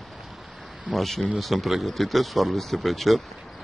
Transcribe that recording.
Mașinile sunt pregătite, soarele este pe cer.